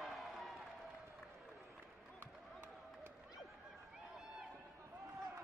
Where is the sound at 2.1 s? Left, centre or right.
Right.